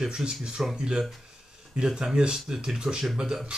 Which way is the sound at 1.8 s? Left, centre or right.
Centre.